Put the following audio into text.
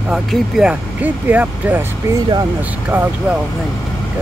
I'll keep you up to speed on this Cogswell thing.